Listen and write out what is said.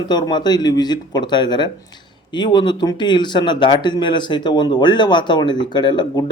ಅಂತವ್ರು ಮಾತ್ರ ಇಲ್ಲಿ ವಿಸಿಟ್ ಕೊಡ್ತಾ ಇದ್ದಾರೆ. ಈ ಒಂದು ತುಮಟಿ ಹಿಲ್ಸನ್ನು ದಾಟಿದ ಮೇಲೆ ಸಹಿತ ಒಂದು ಒಳ್ಳೆ ವಾತಾವರಣ ಇದೆ. ಈ ಕಡೆ ಎಲ್ಲ ಗುಡ್ಡ.